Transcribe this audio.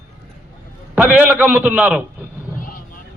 10,000కు అమ్ముతున్నారు.